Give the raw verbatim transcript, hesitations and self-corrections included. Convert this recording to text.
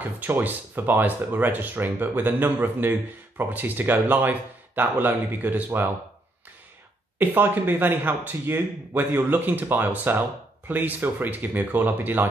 Of choice for buyers that were registering, but with a number of new properties to go live, that will only be good as well. If I can be of any help to you, whether you're looking to buy or sell, please feel free to give me a call. I'll be delighted.